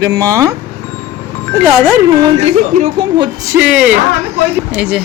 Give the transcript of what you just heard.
মা দাদা রোল দেখে কিরকম হচ্ছে। এই যে।